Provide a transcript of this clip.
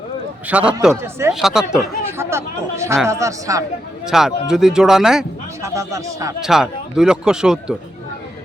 77, 77। 77, 7060। ছাড় যদি জোড়া নেয়? 7060। ছাড় 2,70,000।